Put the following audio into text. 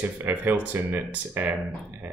Of Hilton that